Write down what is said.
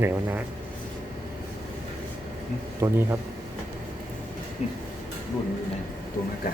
ไหนวะนะ ตัวนี้ครับ รุ่นอยู่นะตัวหน้ากาก